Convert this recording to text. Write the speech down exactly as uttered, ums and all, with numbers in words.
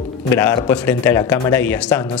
grabar pues frente a la cámara y ya está, ¿no?